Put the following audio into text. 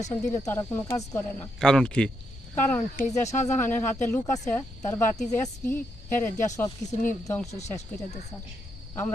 দিলে তারা কোনো কাজ করে না। কারণ কি? কারণ এই যে শাহজাহানের হাতে লোক আছে, তার বাতি যে এসপি হেরে দিয়া সব কিছু ধ্বংস শেষ করে দিয়েছে। আমরা।